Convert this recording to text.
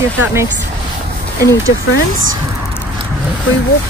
If that makes any difference. We walked